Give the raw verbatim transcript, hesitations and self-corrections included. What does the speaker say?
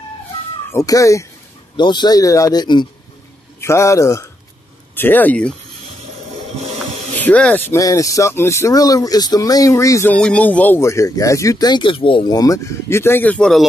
Okay, don't say that I didn't try to tell you. Stress, man, is something. It's the really, it's the main reason we move over here, guys. You think it's for a woman. You think it's for the